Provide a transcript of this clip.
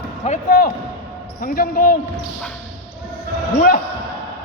잘했어! 장정동! 뭐야?